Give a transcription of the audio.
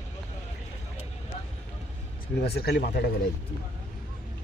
চিংড়ি মাছের খালি মাথাটা ফেলাই দিচ্ছি।